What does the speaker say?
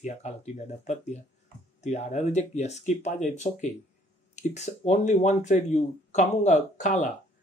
Ya, kalau tidak dapat ya tidak ada rezeki ya, skip aja, it's okay. It's only one trade, kamu nggak kalah.